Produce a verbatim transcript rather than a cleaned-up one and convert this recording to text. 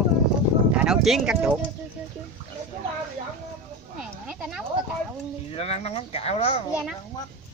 Là nấu chiến cắt chuột. Cái này nãy ta nấu ta cạo luôn đi. Đang đang nấu cạo đó. Ra nấu.